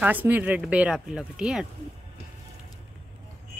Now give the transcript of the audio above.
Kashmir red bear Apple ఒకటి.